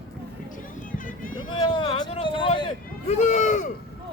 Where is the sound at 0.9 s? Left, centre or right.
Left.